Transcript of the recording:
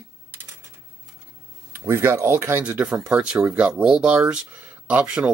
We've got all kinds of different parts here. We've got roll bars, optional